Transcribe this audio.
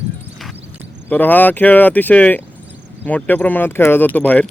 तर हा खेळ अतिशय मोठ्या प्रमाणात खेळला जातो बाहेर.